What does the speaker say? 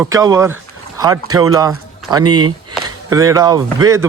डोक्यावर हात ठेवला आणि रेडा वेद.